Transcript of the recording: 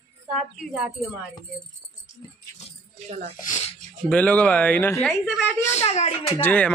साथ की जाती हमारी लिए। चलो। बेलो के भाई ना। यहीं से बैठी हो क्या गाड़ी में? जे।